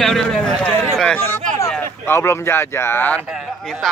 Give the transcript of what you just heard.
Kalau belum jajan, minta.